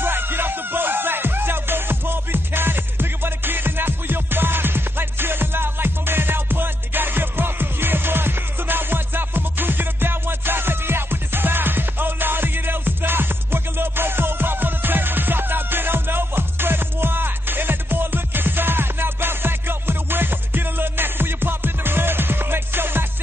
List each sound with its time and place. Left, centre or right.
0.0 s music: right